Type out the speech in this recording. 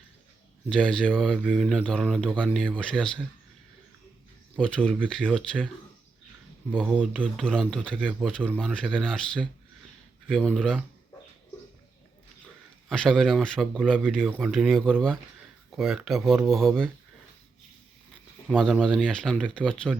যে যেভাবে বিভিন্ন ধরনের দোকান নিয়ে বসে আছে, প্রচুর বিক্রি হচ্ছে। বহু দূর দূরান্ত থেকে প্রচুর মানুষ এখানে আসছে। প্রিয় বন্ধুরা, আশা করি আমার সবগুলো ভিডিও কন্টিনিউ করবা। কয়েকটা পর্ব হবে, মাঝে মাঝে নিয়ে আসলাম, দেখতে পাচ্ছ।